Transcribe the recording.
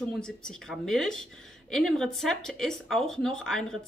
75 Gramm Milch. In dem Rezept ist auch noch ein Rezept.